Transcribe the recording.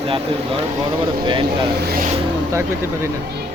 বড় বড় ব্যাংক। তা কইতে পারি না।